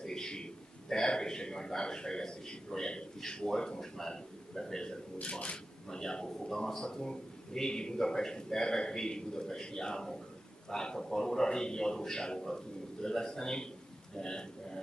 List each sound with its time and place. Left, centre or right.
0.0 s a man's voice: centre
5.2 s speech: left
5.9 s a man's voice: centre